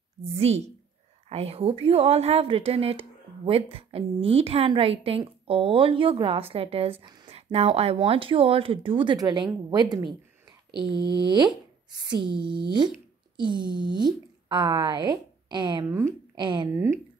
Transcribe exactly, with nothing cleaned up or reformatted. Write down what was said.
Z. I hope you all have written it with a neat handwriting, all your grass letters. Now I want you all to do the drilling with me. A, C, E, I, M, N,